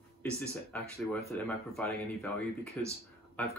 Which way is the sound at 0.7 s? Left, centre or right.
Centre.